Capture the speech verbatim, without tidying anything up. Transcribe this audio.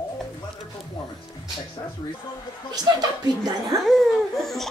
All-weather performance. Accessories. He's not that big, Nana.